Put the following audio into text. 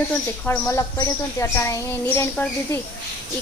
હતું ને તે ખડ મલક પડ્યું હતું ને તે અટાણે એને નિરેણ કરી દીધી. એ.